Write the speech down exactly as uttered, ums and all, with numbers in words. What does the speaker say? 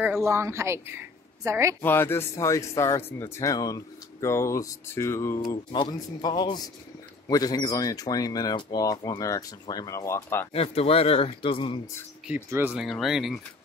A long hike. Is that right? Well, this hike starts in the town, goes to Robinson Falls, which I think is only a twenty minute walk one direction, twenty minute walk back. If the weather doesn't keep drizzling and raining,